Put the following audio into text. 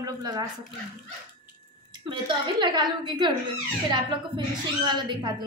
लोग लगा सकते हैं। मैं तो अभी लगा लूँगी घर में, फिर आप लोग को फिनिशिंग वाला दिखा दूँगी।